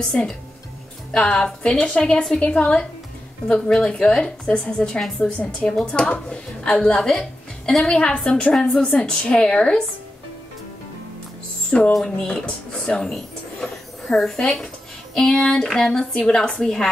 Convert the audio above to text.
Finish, I guess we can call it. It look really good. So this has a translucent tabletop. I love it. And then we have some translucent chairs. So neat, so neat. Perfect. And then let's see what else we have.